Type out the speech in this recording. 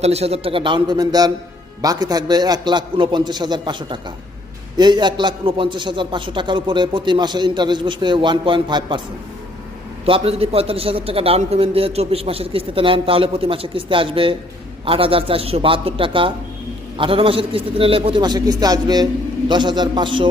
45,000 টাকা down payment দেন, বাকি থাকবে 1,49,500 টাকা। এই 1,49,500 টাকার উপরে প্রতি মাসে ইন্টারেস্ট বসবে 1.5%। তো আপনি যদি 45,000 টাকা ডাউন পেমেন্ট দিয়ে 24 মাসের কিস্তিতে নেন, তাহলে প্রতি মাসে কিস্তি আসবে 8,472 টাকা। 18 মাসের কিস্তিতে নিলে প্রতি মাসে কিস্তি আসবে 10,500।